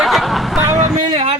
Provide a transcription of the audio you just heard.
પાવડો મેલે.